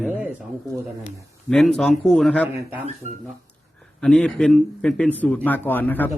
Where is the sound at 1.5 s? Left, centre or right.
Centre.